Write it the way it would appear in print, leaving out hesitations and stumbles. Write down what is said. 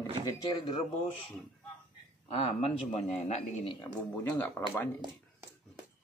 Kecil-kecil direbus. Aman semuanya, enak di gini. Bumbunya nggak pernah banyak nih.